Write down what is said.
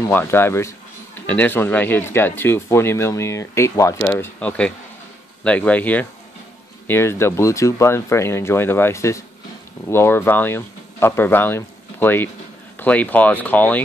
Watt drivers. And this one's right here, it's got two 40 millimeter 8 watt drivers. Okay, like right here. Here's the Bluetooth button for Android devices. Lower volume, upper volume, play, pause, calling.